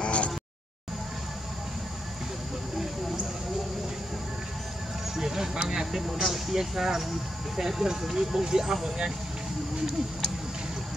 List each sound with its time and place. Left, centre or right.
0.0 s a sound: left
5.1 s vehicle: centre
5.7 s speech: centre
8.8 s speech: right